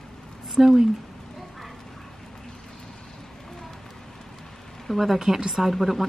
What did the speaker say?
Snowing. The weather can't decide what it wants.